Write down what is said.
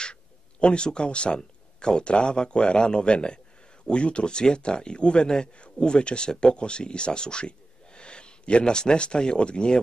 Oni su kao san, kao trava koja rano vene, ujutru cvjeta i uvene, uveče se pokosi i sasuši. Jer nas nestaje od gnjeva.